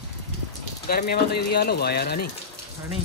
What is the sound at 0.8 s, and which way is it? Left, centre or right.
Speech, left.